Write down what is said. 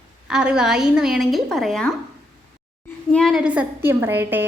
അറിവായി എന്ന് വേണമെങ്കിൽ പറയാം. ഞാനൊരു സത്യം പറയട്ടെ.